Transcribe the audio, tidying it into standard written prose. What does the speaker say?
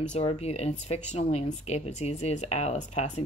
Absorb you in its fictional landscape as easy as Alice passing.